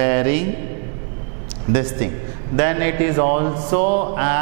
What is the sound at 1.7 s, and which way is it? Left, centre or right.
A man's voice, centre.